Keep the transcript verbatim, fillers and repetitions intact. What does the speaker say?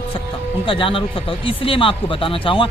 सकता, उनका जाना रुक सकता। इसलिए मैं आपको बताना चाहूँगा।